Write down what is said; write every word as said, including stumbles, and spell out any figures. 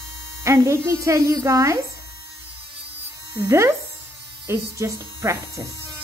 And let me tell you guys, this is just practice.